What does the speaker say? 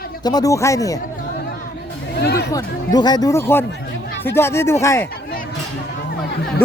จะมาดูใครนี่ ดูทุกคน ดูใคร ดูทุกคน สุดยอด นี่ดูใคร?